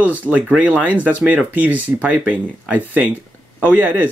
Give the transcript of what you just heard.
Those like gray lines, that's made of PVC piping, I think. Oh yeah, it is.